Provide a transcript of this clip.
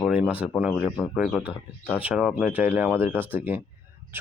এই মাছের পোনাগুলি আপনার ক্রয় করতে হবে। তাছাড়াও আপনি চাইলে আমাদের কাছ থেকে।